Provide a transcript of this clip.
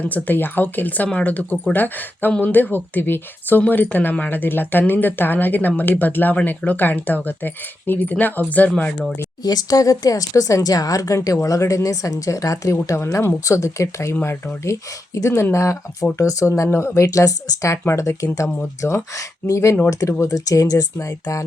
ಅನಿಸುತ್ತೆ. ಯಾವ ಕೆಲಸ ಮಾಡೋದಕ್ಕೂ ಕೂಡ ನಾವು ಮುಂದೆ ಹೋಗ್ತೀವಿ, ಸೋಮಾರಿತನ ಮಾಡೋದಿಲ್ಲ. ತನ್ನಿಂದ ತಾನಾಗಿ ನಮ್ಮಲ್ಲಿ ಬದಲಾವಣೆಗಳು ಕಾಣ್ತಾ ಹೋಗುತ್ತೆ. ನೀವು ಇದನ್ನು ಅಬ್ಸರ್ವ್ ಮಾಡಿ ನೋಡಿ. ಎಷ್ಟಾಗತ್ತೆ ಅಷ್ಟು ಸಂಜೆ 6 ಗಂಟೆ ಒಳಗಡೆನೆ ಸಂಜೆ ರಾತ್ರಿ ಊಟವನ್ನು ಮುಗಿಸೋದಕ್ಕೆ ಟ್ರೈ ಮಾಡಿ ನೋಡಿ. ಇದು ನನ್ನ ಫೋಟೋಸು, ನಾನು weight loss start ಮಾಡೋದಕ್ಕಿಂತ ಮೊದಲು. ನೀವೇ ನೋಡ್ತಿರ್ಬೋದು ಚೇಂಜಸ್ನ, ಆಯಿತಾ?